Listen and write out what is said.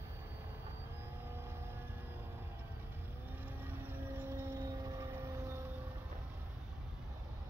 (no speech)